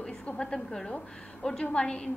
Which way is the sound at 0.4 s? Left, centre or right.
Centre.